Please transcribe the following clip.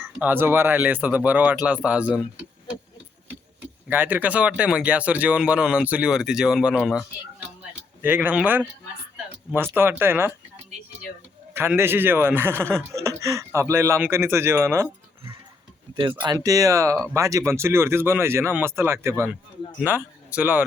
आजोबा राहिले असतं तर बरं वाटलं असतं अजून. गायत्री, कसं वाटतंय मग गॅसवर जेवण बनवणं आणि चुलीवरती जेवण बनवणं? एक नंबर. एक नंबर. मस्त. मस्त वाटतंय ना? खानदेशी जेवण. खानदेशी जेवण, आपलं लांबकणीचं जेवण. हं? तेच. आणि ते भाजी पण चुलीवरतीच बनवायची ना, मस्त लागते पण ना चुलावर.